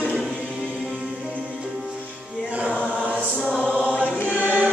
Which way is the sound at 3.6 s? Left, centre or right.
Right.